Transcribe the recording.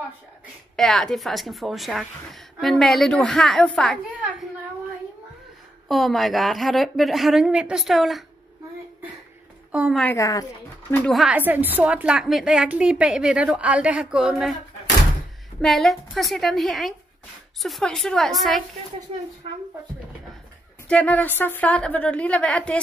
Ja, det er faktisk en forårsjakke. Men Malle, du har jo faktisk. Det har gnaver i mig. Oh my god. Har du ingen vinterstøvler? Nej. Oh my god. Men du har altså en sort lang vinterjakke lige bagved dig, du aldrig har gået med. Malle, prøv at se den her, ikke? Så fryser du altså ikke. Jeg skal sådan en tramper. Den er da så flot, og vil du lige lade være det?